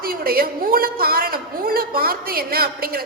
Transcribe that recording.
மூல காரணம், மூல வார்த்தை என்ன அப்படிங்கிறத.